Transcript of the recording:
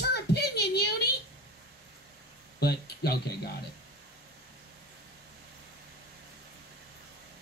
Her opinion, Uni. But, okay, got it.